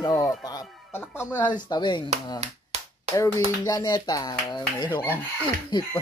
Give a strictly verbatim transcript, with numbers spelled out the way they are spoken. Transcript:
No, pa palakpan mo na si Tawing. Uh, Erwin Llaneta. Uh, mayroon kang.